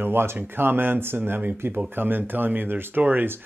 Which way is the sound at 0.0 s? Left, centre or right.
Right.